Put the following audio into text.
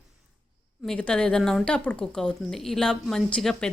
మిగతాది ఏదన్నా ఉంటే అప్పుడు కుక్ అవుతుంది. ఇలా మంచిగా పెద్ద.